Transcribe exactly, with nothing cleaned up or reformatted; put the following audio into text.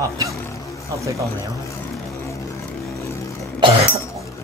I'll take all my own.